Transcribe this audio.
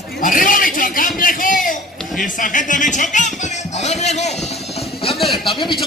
¡Arriba Michoacán, viejo! ¡Esa gente de Michoacán! A ver, viejo. ¿De dónde? También Michoacán.